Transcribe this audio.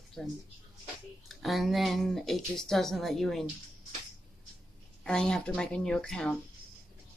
And then it just doesn't let you in. And then you have to make a new account.